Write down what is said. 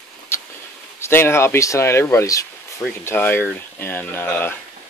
Staying at Hoppy's tonight. Everybody's freaking tired, and